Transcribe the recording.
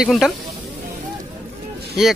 Quintal? एक.